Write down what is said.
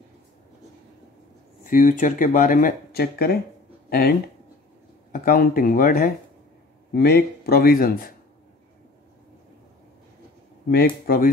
Future के बारे में चेक करें, and accounting word है मेक प्रोविजंस।